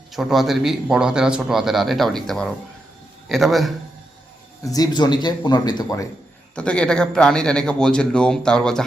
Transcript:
ছোটো হাতের বি, বড় হাতের আর, ছোটো হাতের আর, এটাও লিখতে পারো। এটা জীবজনিকে পুনরাবৃত্ত করে। তো তোকে এটাকে প্রাণীর এনেকে বলছে লোম, তারপর বলছে।